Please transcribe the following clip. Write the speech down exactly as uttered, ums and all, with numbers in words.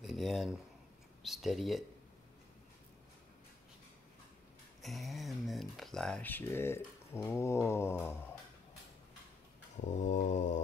Again, steady it. And then flash it. Oh. Oh.